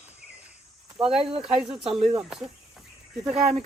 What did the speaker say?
बघायचं खायचं चाललंय आमचं. तिथं काय आम्ही.